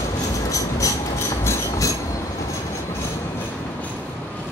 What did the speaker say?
(no speech)